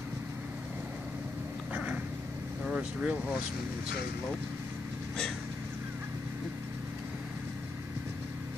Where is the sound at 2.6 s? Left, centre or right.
Centre.